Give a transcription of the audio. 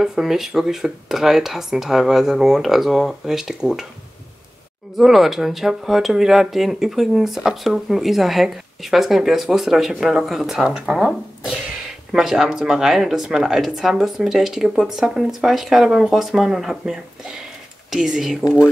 Für mich wirklich für 3 Tassen teilweise lohnt, also richtig gut. So Leute, ich habe heute wieder den übrigens absoluten Luisa-Hack. Ich weiß gar nicht, ob ihr das wusstet, aber ich habe eine lockere Zahnspange. Die mache ich abends immer rein und das ist meine alte Zahnbürste, mit der ich die geputzt habe. Und jetzt war ich gerade beim Rossmann und habe mir diese hier geholt.